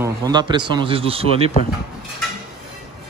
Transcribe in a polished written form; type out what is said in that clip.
Vamos dar pressão nos Is do Sul ali, pai.